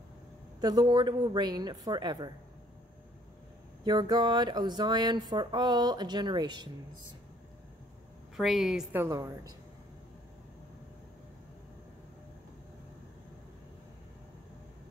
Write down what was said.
The Lord will reign forever. Your God, O Zion, for all generations. Praise the Lord.